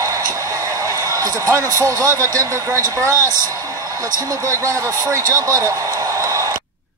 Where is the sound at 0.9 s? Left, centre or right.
Right.